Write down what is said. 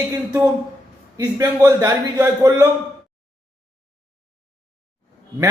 কিন্তু ইস্টবেঙ্গল ডার্বি জয় করলো।